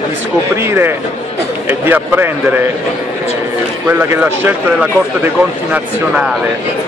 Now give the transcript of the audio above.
Di scoprire e di apprendere quella che è la scelta della Corte dei Conti nazionale.